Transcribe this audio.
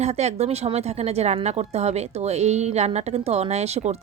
হাতে একদমই সময় থাকে না যে রান্না করতে হবে, তো এই রান্নাটা কিন্তু অনায়াসে করতে।